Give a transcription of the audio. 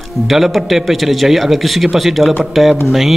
Developer tab पे चले जाइए। अगर किसी के पास ये डेवलपर टैब नहीं